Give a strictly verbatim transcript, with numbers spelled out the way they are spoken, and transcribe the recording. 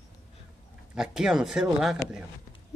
Aqui, ó, no celular, Gabriel.